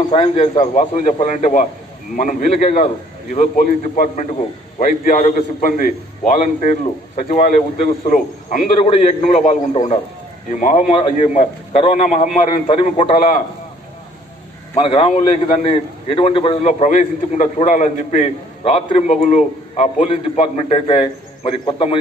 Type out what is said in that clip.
సాయం చేయాలి సార్. వాస్తవం చెప్పాలంటే మనం వీళ్ళకే కాదు, ఈరోజు పోలీస్ డిపార్ట్మెంట్కు వైద్య ఆరోగ్య సిబ్బంది, వాలంటీర్లు, సచివాలయ ఉద్యోగస్తులు అందరూ కూడా ఈ యజ్ఞంలో పాల్గొంటూ ఉన్నారు. ఈ కరోనా మహమ్మారిని తరిమి కొట్టాలా, మన గ్రామంలోకి దాన్ని ఎటువంటి పరిస్థితుల్లో ప్రవేశించకుండా చూడాలని చెప్పి రాత్రి మగులు ఆ పోలీస్ డిపార్ట్మెంట్ అయితే మరి కొత్త.